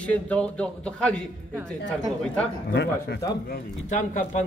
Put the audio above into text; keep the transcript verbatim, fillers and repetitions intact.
Się do, do, do hali targowej, tak? No właśnie, tam. I tam pan